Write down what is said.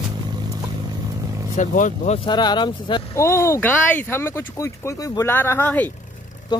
Sir, बहुत बहुत सारा आराम से सर। ओ गाइस, हमें कुछ कोई कोई कोई बुला रहा है, तो।